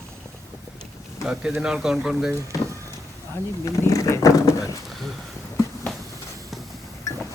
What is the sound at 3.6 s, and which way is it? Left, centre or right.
Roaring cats, left.